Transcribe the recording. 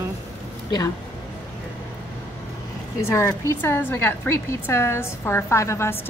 Yeah. These are our pizzas. We got 3 pizzas for 5 of us.